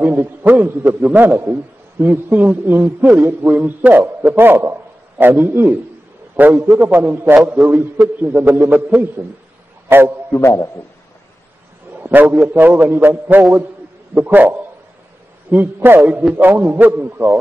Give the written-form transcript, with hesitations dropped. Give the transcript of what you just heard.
The experiences of humanity, he seemed inferior to himself, the Father, and he is, for he took upon himself the restrictions and the limitations of humanity. Now we are told when he went towards the cross, he carried his own wooden cross.